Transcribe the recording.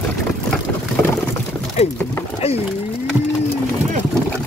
เอ้ย เอ้ย